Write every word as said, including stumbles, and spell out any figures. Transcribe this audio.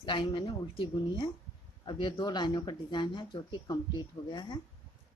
Line मैंने उल्टी बुनी है। अब ये दो लाइनों का डिज़ाइन है जो कि कंप्लीट हो गया है।